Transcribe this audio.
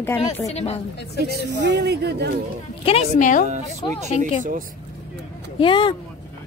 Organic lip balm. It's really good. Can I smell? Thank Sweet chili you. Sauce. Yeah.